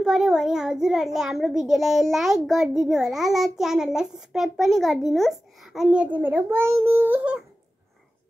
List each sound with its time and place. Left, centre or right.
0.0 s a child's voice: centre
6.0 s a child's voice: right